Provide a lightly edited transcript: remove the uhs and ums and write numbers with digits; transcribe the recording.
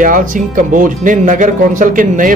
दयाल सिंह कंबोज ने नगर कौंसिल के नए